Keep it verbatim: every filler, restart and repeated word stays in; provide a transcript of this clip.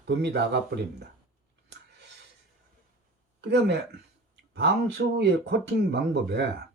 금이 다 가버립니다. 그 다음에 방수의 코팅 방법에.